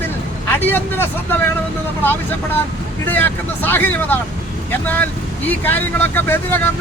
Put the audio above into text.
അടിയന്തര ശ്രദ്ധ വേണമെന്ന് നമ്മൾ ആവശ്യപ്പെടാൻ ഇടയാക്കുന്ന സാഹചര്യം അതാണ്. എന്നാൽ ഈ കാര്യങ്ങളൊക്കെ ബധിരകർണ.